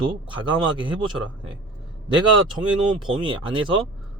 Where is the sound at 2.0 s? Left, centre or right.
Centre.